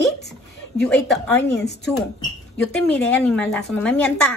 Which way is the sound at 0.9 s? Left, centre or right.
Centre.